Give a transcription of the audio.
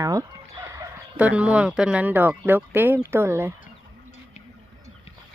ว ต้นม่วงต้นนั้นดอกดกเต็มต้นเลย